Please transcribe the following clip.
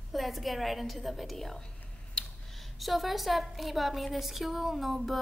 Let's get right into the video. So first up, he bought me this cute little notebook.